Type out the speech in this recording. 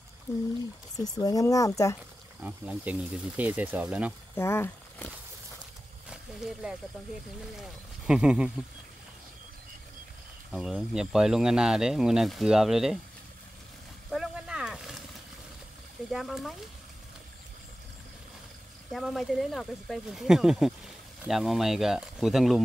สวยๆ งามๆ จ้ะ เอา หลังจากนี้ก็สิเทใส่สอบแล้วเนาะ จ้า ได้เฮ็ดแล้วก็ต้องเฮ็ดให้มันแล้ว เอาเบิ่ง อย่าปล่อยลงกันหน้าเด้ มื้อนั้นเกือบเลยเด้ ปล่อยลงกันหน้า ไปยามเอาไหม ยามเอาไหมจะได้เนาะ ก็สิไปพุ่นที่เนาะ ยามเอาใหม่ก็ผู้ทั้งลุ่ม